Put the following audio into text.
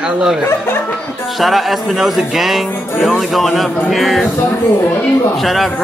I love it. Shout out Espinoza Gang. We only going up from here. Shout out.